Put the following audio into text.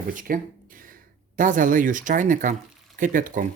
Та залию з чайника кип'ятком.